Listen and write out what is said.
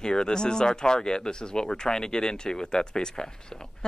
Here, this is our target. This is what we're trying to get into with that spacecraft. So.